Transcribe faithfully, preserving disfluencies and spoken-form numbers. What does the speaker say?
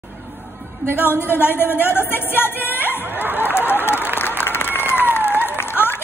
내가 언니들 나이 되면 내가 더 섹시하지?